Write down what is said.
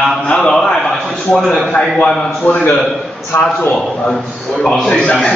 然后老赖把去戳那个开关啊，戳那个插座，保证响。